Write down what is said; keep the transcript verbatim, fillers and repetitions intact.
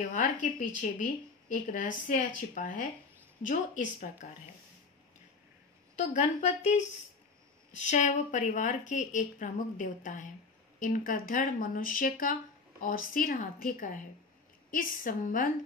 त्योहार के पीछे भी एक रहस्य छिपा है जो इस प्रकार है। तो गणपति शैव परिवार के एक प्रमुख देवता हैं। इनका धड़ मनुष्य का और सिर हाथी का है। इस संबंध।